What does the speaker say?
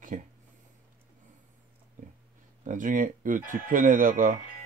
이렇게. 나중에 이 뒤편에다가.